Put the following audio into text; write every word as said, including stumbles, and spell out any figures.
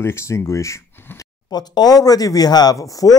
Extinguish. But already we have four.